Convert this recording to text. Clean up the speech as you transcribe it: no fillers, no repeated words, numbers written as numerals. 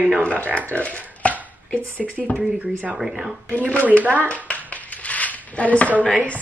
You know I'm about to act up. It's 63 degrees out right now. Can you believe that? That is so nice.